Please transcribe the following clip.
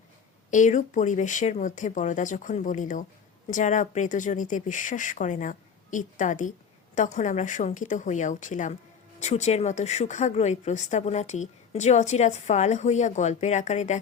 এইরূপ পরিবেশের মধ্যে বরদা যখন বলিল, যারা প্রেতযোনিতে বিশ্বাস করে না ইত্যাদি, তখন আমরা শঙ্কিত হইয়া উঠিলাম। ছুঁচের মতো সুখাগ্র এই প্রস্তাবনাটি যে অচিরাত ফাল হইয়া গল্পের আকারে।